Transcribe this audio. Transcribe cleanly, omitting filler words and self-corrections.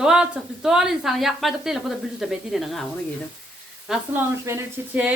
Doğal çık, biz doğal insanı yapmadık değil. Bu da bluz da Medine'nin ha, onu giydim. Nasıl olmuş benim çiçeğim?